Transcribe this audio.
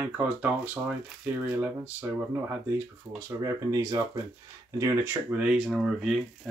Cards Darkside Theory 11. So I've not had these before, so we open these up and doing a trick with these and a review.